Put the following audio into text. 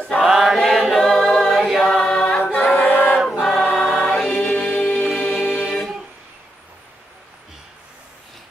Hallelujah, kapinga ih.